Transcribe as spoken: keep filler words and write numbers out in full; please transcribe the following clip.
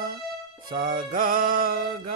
सा गा।